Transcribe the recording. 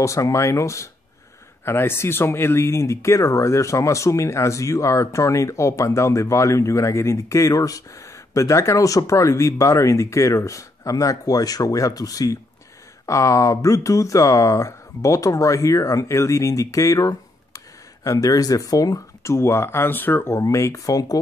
Plus and minus. And I see some LED indicators right there. So I'm assuming as you are turning up and down the volume, you're gonna get indicators. But that can also probably be battery indicators. I'm not quite sure. We have to see. Bluetooth button right here, an LED indicator. And there is the phone to answer or make phone calls.